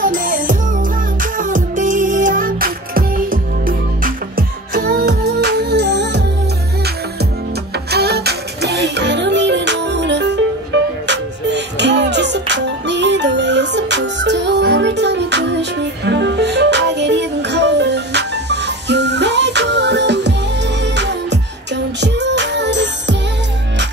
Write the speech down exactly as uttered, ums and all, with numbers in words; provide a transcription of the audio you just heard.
Me who I'm gonna be, I pick me. I pick me. I don't need an owner. Can you just support me the way you're supposed to? Every time you push me, I get even colder. You make all the items, don't you understand?